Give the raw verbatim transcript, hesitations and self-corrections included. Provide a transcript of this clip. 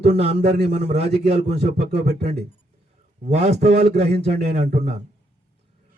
అందరినీ మనం రాజకీయాలు కొంచెం పక్కకు పెట్టండి, వాస్తవాలు గ్రహించండి అని అంటున్నాను.